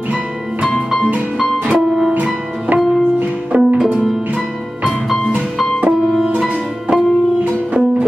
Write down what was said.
(no speech)